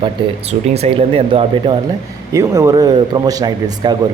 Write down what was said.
பட்டு ஷூட்டிங் சைட்லேருந்து எந்த அப்டேட்டும் வரல. இவங்க ஒரு ப்ரொமோஷன் ஆக்டிவிட்டீஸ்க்காக ஒரு